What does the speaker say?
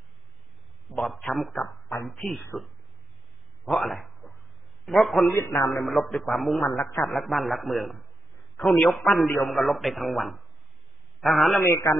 บอบช้ำกลับไปที่สุด เพราะอะไร เพราะคนเวียดนามเนี่ยมันรบด้วยความมุ่งมั่นรักชาติรักบ้านรักเมือง ข้าวเหนียวปั้นเดียวมันก็รบได้ทั้งวัน ทหารอเมริกัน